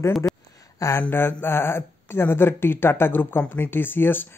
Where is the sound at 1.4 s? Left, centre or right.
Left.